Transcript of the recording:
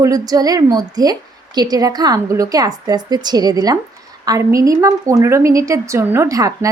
হলুদ জলের মধ্যে কেটে রাখা আমগুলোকে আস্তে আস্তে ছেড়ে দিলাম আর মিনিমাম 15 মিনিটের জন্য ঢাকনা।